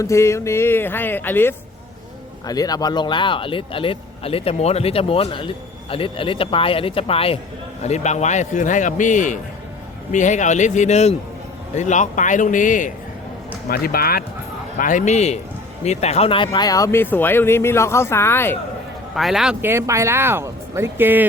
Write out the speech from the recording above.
ทีนี้ให้อลิสอลิสเอาบอลลงแล้วอลิสอลิสอลิสจะหมุนอลิสจะหมุนอลิสอลิสอลิสจะไปอลิสจะไปอลิสบังไว้คืนให้กับมี่ มี่ให้กับอลิสทีหนึ่งอลิสล็อกไปตรงนี้ มาที่บาสบาสให้มี่มีแต่เข้าในไปเอามีสวยตรงนี้มีล็อกเข้าซ้าย ไปแล้วเกมไปแล้วมาที่เกม